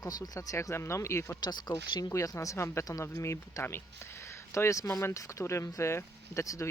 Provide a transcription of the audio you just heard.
Konsultacjach ze mną i podczas coachingu ja to nazywam betonowymi butami. To jest moment, w którym wy decydujecie.